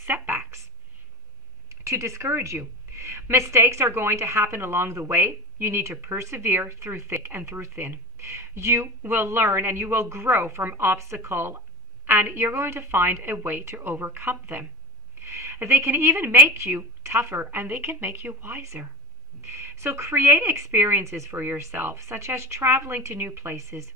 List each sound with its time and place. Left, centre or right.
0.0 s a sound: right
1.7 s a woman's voice: right
15.2 s a woman's voice: right
20.7 s a woman's voice: right
21.0 s a woman's voice: right
21.9 s a woman's voice: right
23.5 s speech: right